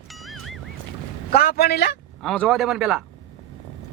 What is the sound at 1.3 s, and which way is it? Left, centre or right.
Speech, left.